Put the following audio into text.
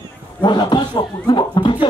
Wanapaswa kujua kupitia.